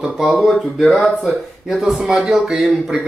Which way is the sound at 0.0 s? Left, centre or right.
Centre.